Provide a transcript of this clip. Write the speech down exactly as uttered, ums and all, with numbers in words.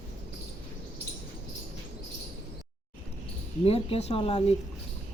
મેર કેશવાલાની.